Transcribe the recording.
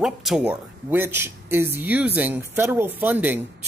Ruptor, which is using federal funding